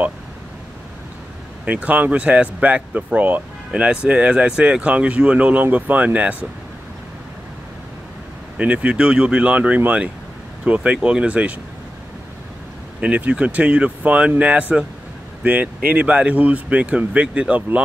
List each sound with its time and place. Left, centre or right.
1.7 s speech: centre
8.5 s speech: centre
13.0 s speech: centre